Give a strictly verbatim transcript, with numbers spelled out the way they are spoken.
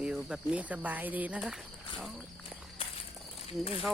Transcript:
อยู่แบบนี้สบายดีนะคะเขา นี่เขา